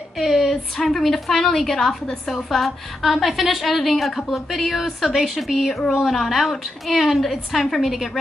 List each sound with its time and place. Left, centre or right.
0.2 s a woman's voice: centre